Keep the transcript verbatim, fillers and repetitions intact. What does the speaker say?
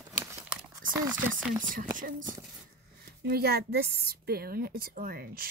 This is just instructions. And we got this spoon. It's orange.